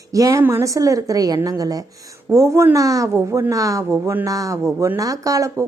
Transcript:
என் மனசில் இருக்கிற எண்ணங்களை ஒவ்வொன்றா ஒவ்வொன்றா ஒவ்வொன்றா ஒவ்வொன்றா காலப்போக்கில்.